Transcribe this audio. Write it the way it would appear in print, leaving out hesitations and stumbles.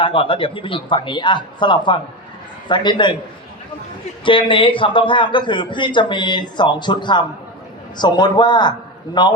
างก่อนแล้วเดี๋ยวพี่ไปอยู่ฝั่งนี้อ่ะสลับฝั่ง สักนิดหนึ่ง เกมนี้คำต้องห้ามก็คือพี่จะมี 2 ชุดคำ สมมติว่าน้อง